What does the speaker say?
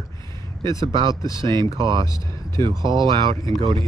It's about the same cost to haul out and go to